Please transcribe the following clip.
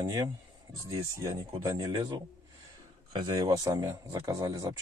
Здесь я никуда не лезу. Хозяева сами заказали запчасти.